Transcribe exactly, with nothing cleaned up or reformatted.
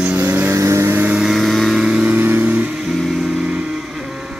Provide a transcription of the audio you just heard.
(no speech)